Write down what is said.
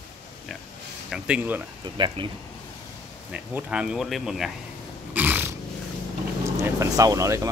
Trắng tinh luôn ạ, cực đẹp nữa. Này, hút 21 lít một ngày. Đấy, phần sau nó đây các bác.